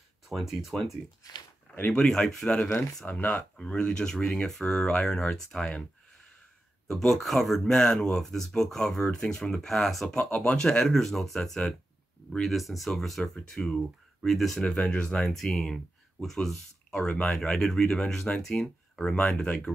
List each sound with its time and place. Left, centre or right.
0.3 s speech: centre
1.9 s speech: centre
3.1 s speech: left
3.5 s speech: centre
6.9 s speech: centre
10.1 s speech: centre
14.7 s speech: centre
15.3 s speech: centre